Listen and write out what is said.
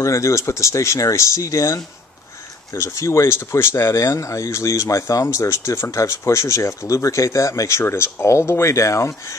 What we're going to do is put the stationary seat in. There's a few ways to push that in. I usually use my thumbs. There's different types of pushers. You have to lubricate that, make sure it is all the way down.